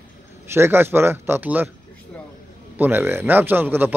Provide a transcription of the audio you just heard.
Şey kaç para tatlılar? 3 lira abi. Bu ne be? Ne yapacaksınız bu kadar?